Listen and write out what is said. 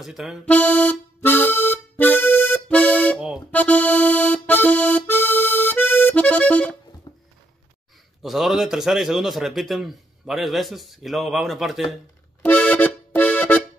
Así también. Oh. Los adornos de tercera y segunda se repiten varias veces y luego va una parte.